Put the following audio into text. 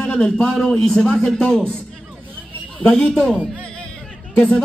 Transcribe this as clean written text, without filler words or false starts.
Hagan el paro y se bajen todos. Gallito, que se